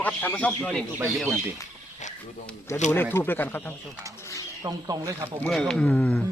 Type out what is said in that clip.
ครับท่านผู้ชม ไปญี่ปุ่นติ เดี๋ยวดูเลขทูบด้วยกันครับท่านผู้ชม ตรงๆเลยครับผม เมื่อ อืม